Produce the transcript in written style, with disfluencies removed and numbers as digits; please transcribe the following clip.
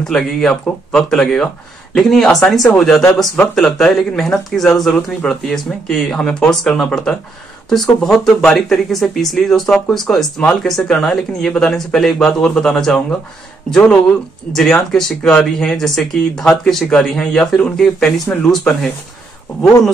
लगेगी, आपको वक्त लगेगा, लेकिन ये आसानी से हो जाता है, बस वक्त लगता है, लेकिन मेहनत की ज्यादा जरूरत नहीं पड़ती है इसमें कि हमें फोर्स करना पड़ता है। तो इसको बहुत बारीक तरीके से पीस लीजिए। दोस्तों आपको इसका इस्तेमाल कैसे करना है, लेकिन ये बताने से पहले एक बात और बताना चाहूंगा। जो लोग जरियान के शिकारी हैं, जैसे कि धात के शिकारी हैं, या फिर उनके पेनिस में लूजपन है, वो।